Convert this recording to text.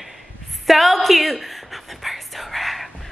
So cute. I'm the first to arrive.